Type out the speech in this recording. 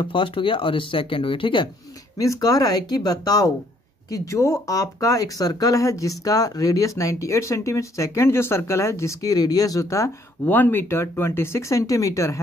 First हो गया और सेकंड हो गया, ठीक है। मीन्स कह रहा है कि बताओ कि जो आपका एक सर्कल है जिसका radius 98 centimetre, second जो सर्कल है जिसकी रेडियस होता है 1 मीटर 26 सेंटीमीटर है।